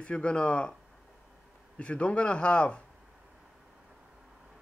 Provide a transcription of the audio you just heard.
If you don't gonna have.